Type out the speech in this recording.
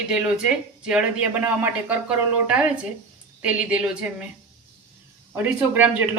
લીધેલો છે, જે અડદિયા બનાવવા માટે કરકરો લોટ આવે છે તે લીધેલો છે મેં 250 ગ્રામ જેટલો.